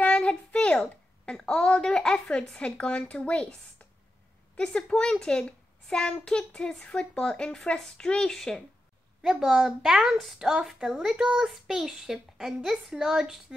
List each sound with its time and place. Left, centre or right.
0.0 s a sound: centre
0.7 s a woman's voice: centre
4.6 s a woman's voice: centre
9.2 s a woman's voice: centre